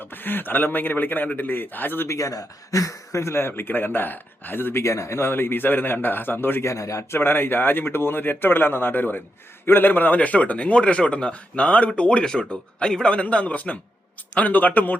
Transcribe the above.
കടലമ്മ ഇങ്ങനെ വിളിക്കണ കണ്ടിട്ടില്ലേ, ആശ്വസിപ്പിക്കാനാ. മനസ്സിലായ? വിളിക്കണ കണ്ട ആശ്വസിപ്പിക്കാനാ എന്ന് പറഞ്ഞാൽ ഈ വിസ വരുന്ന കണ്ട സന്തോഷിക്കാനാ, രക്ഷപ്പെടാനാ. ഈ രാജ്യം വിട്ടു പോകുന്നത് രക്ഷപ്പെടലാന്നാ നാട്ടുകാർ പറയുന്നത്. ഇവിടെ എല്ലാവരും പറയുന്നത് അവൻ രക്ഷപ്പെട്ടെന്ന്. എങ്ങോട്ട് രക്ഷപ്പെട്ടെന്ന്? നാട് വിട്ട് ഓടി രക്ഷപ്പെട്ടു. അതിന് ഇവിടെ അവൻ എന്താന്ന് പ്രശ്നം? അവൻ എന്തോ കട്ടും.